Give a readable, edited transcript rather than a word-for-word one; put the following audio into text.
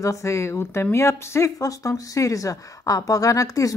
Δοθεί ούτε μία ψήφος στον ΣΥΡΙΖΑ. Από αγανακτισμένο.